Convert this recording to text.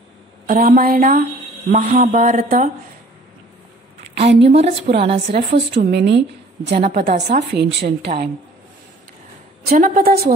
Ramayana, Mahabharata and numerous Puranas refers to many Janapadas of ancient time. Janapadas